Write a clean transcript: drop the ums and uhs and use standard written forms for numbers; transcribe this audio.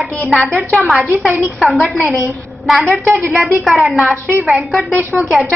नांदेडच्या माजी सैनिक संघटनेने नांदेडच्या जिल्हाधिकाऱ्यांना श्री व्यंकट देशमुख यांच्या.